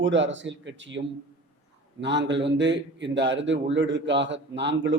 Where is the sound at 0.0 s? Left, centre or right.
Right.